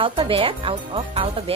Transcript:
Alphabet, out of alphabet.